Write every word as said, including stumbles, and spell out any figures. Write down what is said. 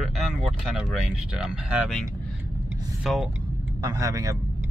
And what kind of range that I'm having. So I'm having a